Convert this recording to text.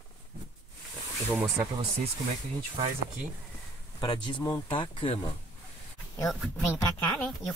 Eu vou mostrar pra vocês como é que a gente faz aqui para desmontar a cama. Eu venho pra cá, né? E eu